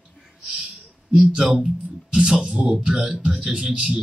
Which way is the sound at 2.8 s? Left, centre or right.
Right.